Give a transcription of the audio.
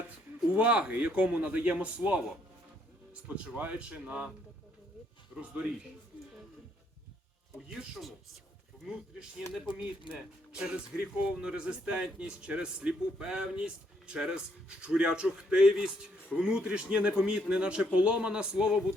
Уваги, якому надаємо слово, спочиваючи на роздоріжжі. У гіршому внутрішнє непомітне через гріховну резистентність, через сліпу певність, через щурячу хтивість, внутрішнє непомітне, наче поломана слово.